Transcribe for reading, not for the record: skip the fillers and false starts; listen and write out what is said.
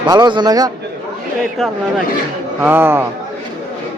ভালো আছো না? এই তো আল্লাহ রাখছে। হ্যাঁ।